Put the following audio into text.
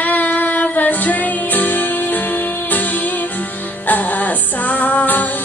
Have a dream, a song.